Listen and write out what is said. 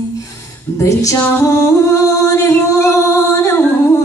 ብቻውን የሆነው።